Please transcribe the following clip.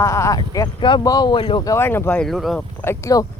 આ ટ્રેક્ટર બહુ ઓલું કહેવાય ને ભાઈ, એટલો.